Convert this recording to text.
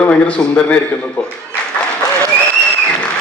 ഭയങ്കര സുന്ദരനായിരിക്കുന്നു ഇപ്പൊ.